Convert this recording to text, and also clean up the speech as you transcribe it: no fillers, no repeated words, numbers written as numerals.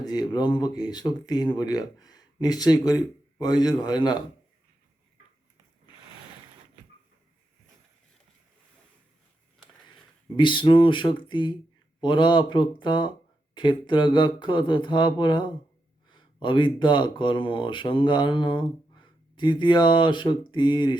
যে ব্রহ্মকে শক্তিহীন বলিয়া নিশ্চয় করি প্রয়োজন হয় না। বিষ্ণু শক্তি পরা প্রোক্তা ক্ষেত্রগক্ষ তথা পরা অবিদ্যা কর্ম সংজ্ঞান তৃতীয়া শক্তির।